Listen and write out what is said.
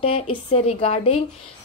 है इससे रिगार्डिंग।